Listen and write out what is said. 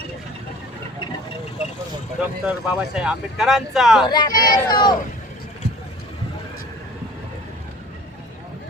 Doctor Babasaheb आंबेडकरांचा.